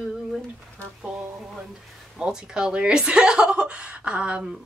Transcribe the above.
And purple and multicolors. So,